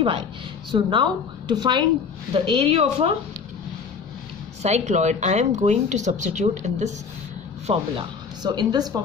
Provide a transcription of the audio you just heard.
So now to find the area of a cycloid, I am going to substitute in this formula. So in this formula,